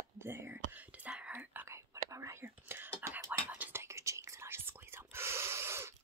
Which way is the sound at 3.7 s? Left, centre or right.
Right.